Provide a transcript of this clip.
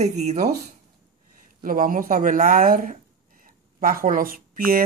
Seguidos. Lo vamos a velar bajo los pies.